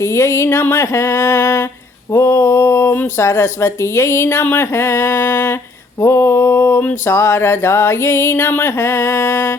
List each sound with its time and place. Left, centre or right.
0.0 s music: left
2.1 s male singing: left
3.0 s music: left